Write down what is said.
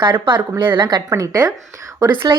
கருப்பாக இருக்கும் இல்லையா, அதெல்லாம் கட் பண்ணிவிட்டு ஒரு